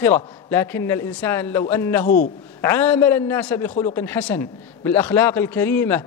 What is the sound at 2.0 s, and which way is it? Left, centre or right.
Speech, left.